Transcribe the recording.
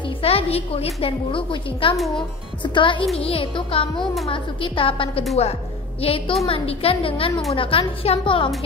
Sisa di kulit dan bulu kucing kamu. Setelah ini yaitu kamu memasuki tahapan kedua, yaitu mandikan dengan menggunakan shampoo.